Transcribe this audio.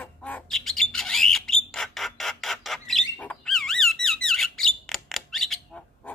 (no speech)